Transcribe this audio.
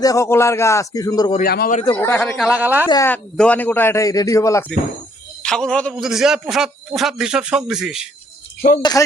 দেখো কলার গাছ কি সুন্দর করি। আমার বাড়িতে গোটা খালি কালা কালা। দেখ দোয়ানি গোটা এটাই রেডি হবা লাগছে। ঠাকুর ঘর তো পুজো দিছিস, প্রসাদ প্রসাদ দিস, সব দিছিস। খালি।